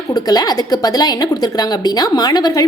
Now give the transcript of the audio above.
கொடுக்கல. அதுக்கு பதிலாக என்ன கொடுத்துருக்காங்க அப்படின்னா மாணவர்கள்